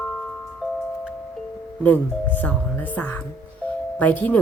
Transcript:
1 2 และ 3 ใบที่